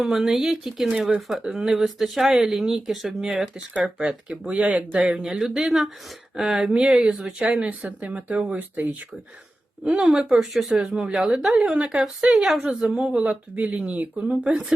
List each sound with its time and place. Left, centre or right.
0.0 s speech: centre
7.4 s speech: right
10.0 s speech: centre
13.1 s speech: right
14.3 s speech: centre